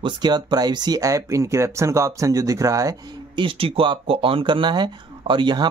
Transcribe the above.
उसके बाद privacy app encryption का ऑप्शन जो दिख रहा है, इस टिक को आपको ऑन करना है और यहाँ।